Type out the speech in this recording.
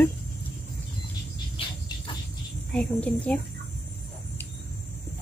Đây con chim chép.